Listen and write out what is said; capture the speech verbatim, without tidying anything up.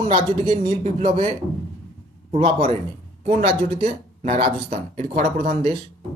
রাজ্যটিকে নীল বিপ্লবে প্রভাব পড়েনি? কোন রাজ্যটিতে? না, রাজস্থান। এটি খরা প্রধান দেশ।